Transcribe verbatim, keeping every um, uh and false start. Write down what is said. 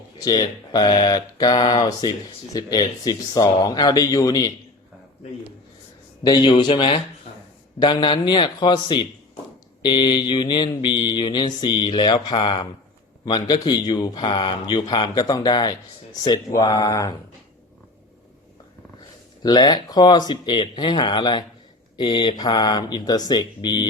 เจ็ด แปด เก้า สิบ สิบเอ็ด สิบสองเอาได้ U นี่ ได้อยู่ ได้ U ใช่ไหม ครับ ดังนั้นเนี่ยข้อ สิบ A union B union C แล้ว prime มันก็คือ U prime U prime ก็ต้องได้เซตว่าง และข้อ สิบเอ็ด ให้หาอะไร A prime intersect B.